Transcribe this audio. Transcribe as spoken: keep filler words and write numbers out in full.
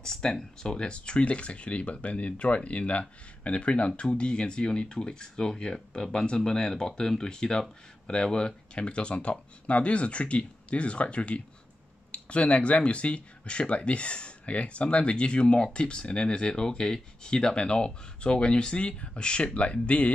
Stand. So there's three legs actually, but when they draw it in, uh, when they print on two D, you can see only two legs. So you have a Bunsen burner at the bottom to heat up whatever chemicals on top. Now this is tricky. This is quite tricky. So in the exam, you see a shape like this. Okay, sometimes they give you more tips and then they say, okay, heat up and all. So when you see a shape like this,